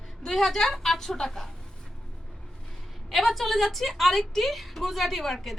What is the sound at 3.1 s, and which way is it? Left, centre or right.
A woman's voice, centre.